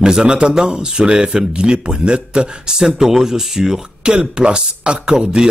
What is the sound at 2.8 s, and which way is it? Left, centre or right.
Speech, centre.